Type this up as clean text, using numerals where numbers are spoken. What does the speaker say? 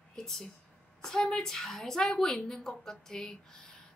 그치? 삶을 잘 살고 있는 것 같아.